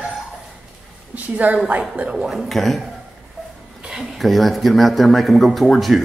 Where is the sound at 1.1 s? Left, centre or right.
Right.